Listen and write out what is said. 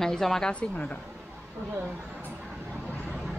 Nah, iso makasih ngono tok.